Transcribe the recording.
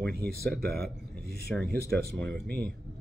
When he said that, and he's sharing his testimony with me,